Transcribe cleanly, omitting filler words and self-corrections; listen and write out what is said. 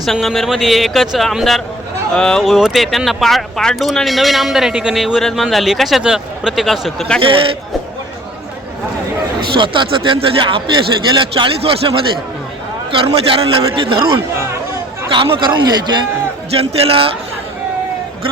संगमनेरमध्ये एकच आमदार होते, त्यांना पाडून आणि नवीन आमदार या ठिकाणी विराजमान झाले. कशाचं प्रत्येक असू शकतं? कशा? हे स्वतःचं त्यांचं जे अपयश आहे, गेल्या 40 वर्षामध्ये कर्मचाऱ्यांना वेठी धरून कामं करून घ्यायचे, जनतेला.